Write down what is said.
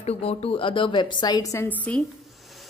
To go to other websites and see.